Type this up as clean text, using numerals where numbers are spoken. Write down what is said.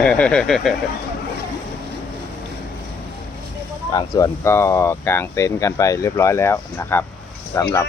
บางส่วนก็กางเต็นท์กันไปเรียบร้อยแล้วนะครับสำหรับ